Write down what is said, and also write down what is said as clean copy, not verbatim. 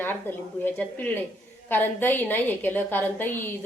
अर्ध लिंबू याच्यात पिळले, कारण दही नाही हे केलं, कारण दही.